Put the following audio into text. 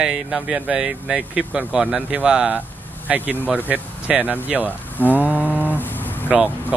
นำเรียนไปในคลิปก่อนๆนั้นที่ว่าให้กินบอระเพ็ดแช่น้ำเยี่ยวอ่ะ อ๋อ กรอก